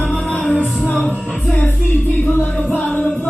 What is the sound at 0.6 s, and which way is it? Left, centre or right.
Music, left.